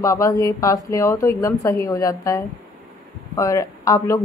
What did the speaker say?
बाबा के पास ले आओ तो एकदम सही हो जाता है। और आप लोग।